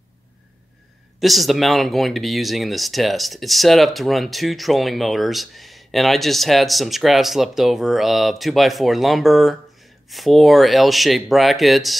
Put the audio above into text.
This is the mount I'm going to be using in this test. It's set up to run two trolling motors, and I just had some scraps left over of 2x4 lumber, four L-shaped brackets.